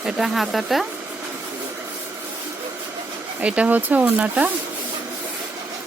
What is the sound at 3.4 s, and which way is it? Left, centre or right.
Speech, centre.